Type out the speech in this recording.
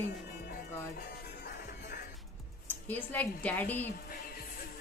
Oh my God. He's like daddy.